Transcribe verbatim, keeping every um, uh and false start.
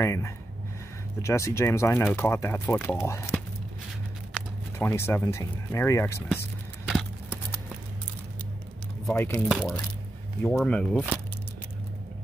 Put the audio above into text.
The Jesse James I know caught that football. twenty seventeen. Merry Xmas. Viking War. Your Move.